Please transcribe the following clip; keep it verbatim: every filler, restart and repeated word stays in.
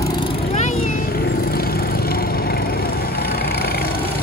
Ryan.